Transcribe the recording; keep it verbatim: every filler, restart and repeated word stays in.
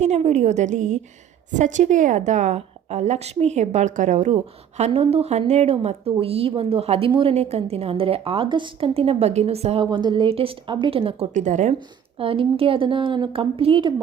ಇಂದಿನ ವಿಡಿಯೋದಲ್ಲಿ ಸಚಿವೆಯಾದ ಲಕ್ಷ್ಮಿ ಹೆಬ್ಬಾಳ್ಕರ್ ಅವರು ಹನ್ನೊಂದು, ಹನ್ನೆರಡು ಮತ್ತು ಈ ಒಂದು ಹದಿಮೂರನೇ ಕಂತಿನ, ಅಂದರೆ ಆಗಸ್ಟ್ ಕಂತಿನ ಬಗ್ಗೆಯೂ ಸಹ ಒಂದು ಲೇಟೆಸ್ಟ್ ಅಪ್ಡೇಟನ್ನು ಕೊಟ್ಟಿದ್ದಾರೆ. ನಿಮಗೆ ಅದನ್ನು ನಾನು ಕಂಪ್ಲೀಟ್.